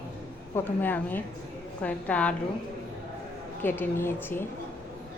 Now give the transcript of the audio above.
প্রথমে আমি কয়েকটা আলু কেটে নিয়েছি।